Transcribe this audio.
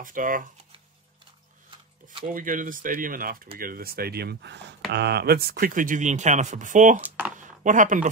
After. Before we go to the stadium and after we go to the stadium. Let's quickly do the encounter for before. What happened before?